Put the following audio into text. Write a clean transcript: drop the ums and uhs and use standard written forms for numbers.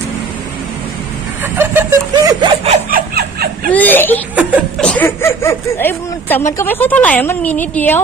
เอ้ยแต่มันก็ไม่ค่อยเท่าไหร่นะมันมีนิดเดียว